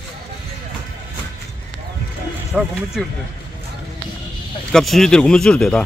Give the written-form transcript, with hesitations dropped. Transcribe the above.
ཇ་སྒོར་མོ་10་རེད། ཀབ་ཆུང་ཆུང་དེར་སྒོར་མོ་10་རེད་ད།